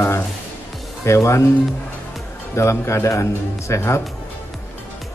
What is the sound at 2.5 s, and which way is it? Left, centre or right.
A man's voice, left.